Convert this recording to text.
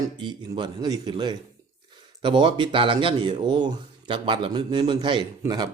อีเห็นบ่มันก็สิขึ้นเลย แต่บอกว่าปิดตาหลังยันนี่โอ้จักวัดละในเมืองไทยนะครับ